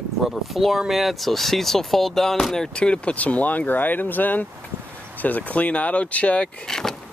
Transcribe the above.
Rubber floor mat, so seats will fold down in there too to put some longer items in. It has a clean auto check.